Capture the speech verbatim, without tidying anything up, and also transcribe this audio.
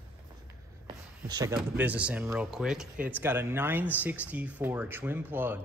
Let's check out the business end real quick. It's got a nine sixty-four twin plug.